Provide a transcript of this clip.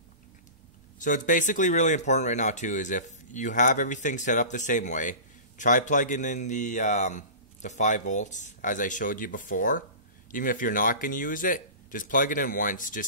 So it's basically really important right now too is if you have everything set up the same way, try plugging in the 5 volts as I showed you before. Even if you're not going to use it, just plug it in once just